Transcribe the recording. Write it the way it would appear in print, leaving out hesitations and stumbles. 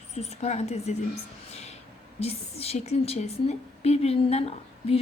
Süslü parantez dediğimiz şeklin içerisinde birbirinden.